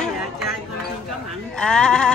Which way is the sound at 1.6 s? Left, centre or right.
Centre.